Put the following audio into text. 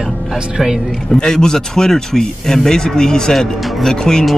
That's crazy. It was a Twitter tweet, and basically he said the Queen will